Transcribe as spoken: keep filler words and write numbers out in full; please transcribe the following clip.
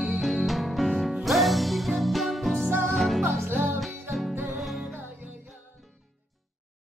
Repiqueteando zambas la vida entera. Ay, ay, ay.